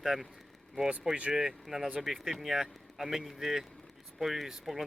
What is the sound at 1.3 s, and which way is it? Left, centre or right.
A man's voice, right.